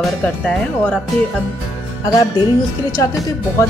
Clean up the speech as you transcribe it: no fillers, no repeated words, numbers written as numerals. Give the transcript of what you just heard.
Cover करता है। और आपके अब अगर आप डेली यूज़ के लिए चाहते हो तो ये बहुत।